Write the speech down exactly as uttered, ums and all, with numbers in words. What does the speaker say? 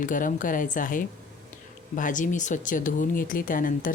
गरम करायचं आहे. भाजी मी स्वच्छ धुवून घेतली, त्यानंतर.